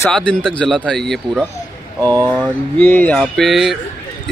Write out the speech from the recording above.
7 दिन तक जला था ये पूरा। और ये यहाँ पे।